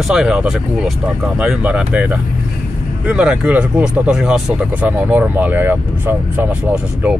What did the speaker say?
Sairaalta se kuulostaakaan, mä ymmärrän teitä. Ymmärrän kyllä, se kuulostaa tosi hassulta, kun sanoo normaalia ja samassa lauseessa.